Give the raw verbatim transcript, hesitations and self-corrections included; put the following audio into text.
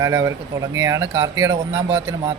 അവർക്ക് തുടങ്ങുകയാണ്. കാർത്തികയുടെ ഒന്നാം ഭാഗത്തിന് മാത്രം.